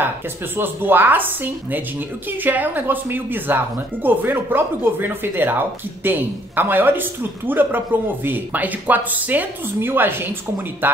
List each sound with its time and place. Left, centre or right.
0.6 s speech: right